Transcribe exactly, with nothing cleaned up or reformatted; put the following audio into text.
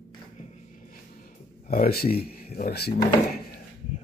A ver si ahora sí me...